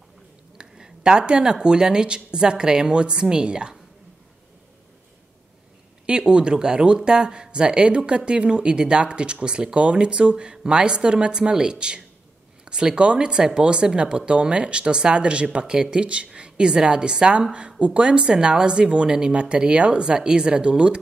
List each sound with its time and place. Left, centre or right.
0.6 s speech: centre
6.0 s speech: right